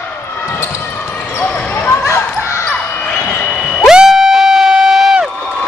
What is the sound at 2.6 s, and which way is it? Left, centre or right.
Basketball bounce, left.